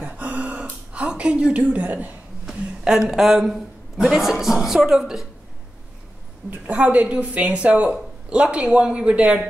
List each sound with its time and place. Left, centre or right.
0.0 s gasp: right
2.4 s a sound: centre
3.1 s a woman's voice: centre
6.6 s a man's voice: right